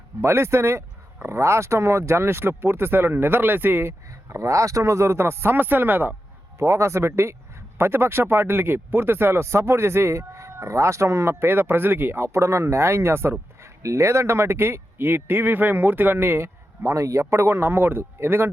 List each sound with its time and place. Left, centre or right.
0.2 s speech: right
4.1 s speech: right
6.6 s speech: right
13.6 s a man's voice: right
16.8 s speech: right